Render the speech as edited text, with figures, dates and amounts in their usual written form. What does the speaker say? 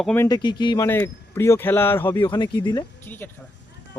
ডকুমেন্টে কি কি মানে প্রিয় খেলা আর হবি ওখানে কি দিলে? ক্রিকেট খেলা।